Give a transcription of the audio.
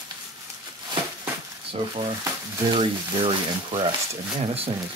So far, very, very impressed. And man, this thing is